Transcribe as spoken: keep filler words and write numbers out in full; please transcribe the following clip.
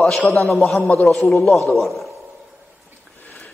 Ashhadu anna Muhammad Rasululloh devordi.